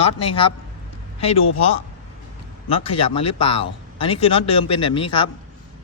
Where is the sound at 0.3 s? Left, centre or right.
Centre.